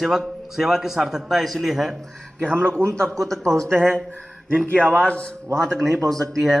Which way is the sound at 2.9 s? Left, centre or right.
Centre.